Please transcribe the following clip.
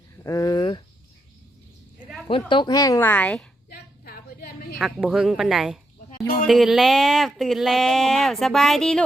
เออ ฝนตกแห้งหลาย หักบ่เฮิงปานใด ตื่นแล้ว ตื่นแล้ว สบายดีลูก